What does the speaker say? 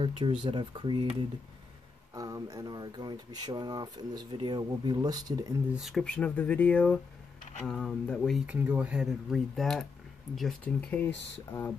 Characters that I've created and are going to be showing off in this video will be listed in the description of the video. That way you can go ahead and read that just in case.